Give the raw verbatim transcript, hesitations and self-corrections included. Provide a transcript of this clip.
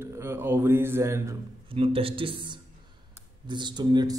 uh, ovaries and you know testis. This stimulates.